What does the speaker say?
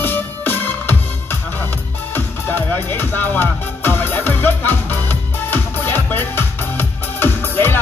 Trời ơi, nghĩ sao mà còn là giải khuyến khích không? Không có giải đặc biệt. Vậy là.